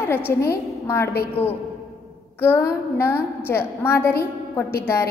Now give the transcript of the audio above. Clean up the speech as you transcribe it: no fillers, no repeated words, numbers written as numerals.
ರಚನೆ ಮಾಡಬೇಕು. ಕ ಣ ಜ ಮಾದರಿ ಕೊಟ್ಟಿದ್ದಾರೆ.